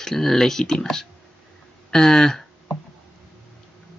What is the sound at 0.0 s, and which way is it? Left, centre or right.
Speech, centre.